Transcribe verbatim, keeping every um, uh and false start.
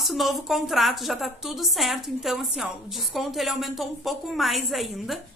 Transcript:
Nosso novo contrato já tá tudo certo, então assim, ó, o desconto ele aumentou um pouco mais ainda.